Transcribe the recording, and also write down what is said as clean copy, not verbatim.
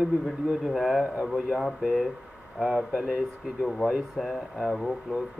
भी वीडियो जो है वो यहाँ पे पहले इसकी जो वॉइस है वो क्लोज।